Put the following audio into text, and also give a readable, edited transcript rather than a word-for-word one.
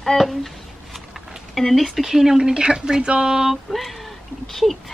And then this bikini I'm going to get rid of. Keep.